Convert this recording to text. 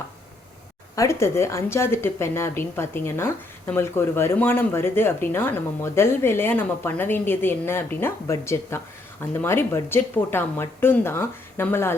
அடுத்தது அஞ்சாவது டிப் என்ன அப்படின்னு பார்த்தீங்கன்னா, நம்மளுக்கு ஒரு வருமானம் வருது அப்படின்னா நம்ம முதல் வேலையாக நம்ம பண்ண வேண்டியது என்ன அப்படின்னா பட்ஜெட் தான். அந்த மாதிரி பட்ஜெட் போட்டால் மட்டும்தான் நம்மளால்.